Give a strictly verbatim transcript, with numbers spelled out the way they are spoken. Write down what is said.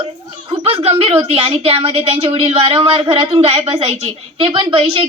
खूपच गंभीर होती आणि त्यामध्ये त्यांचे वडील वारंवार घरातून गायब असायचे, ते पण पैसे.